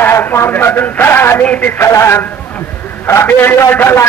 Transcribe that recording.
محمد سلامي بالسلام ربي.